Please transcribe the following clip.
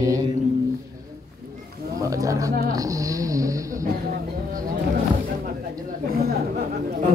Acara.